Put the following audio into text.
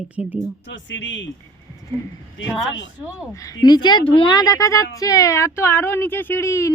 রেখে দিও। সিঁড়ি। নিচে ধোঁয়া দেখা যাচ্ছে, এত আরো নিচে সিঁড়ি।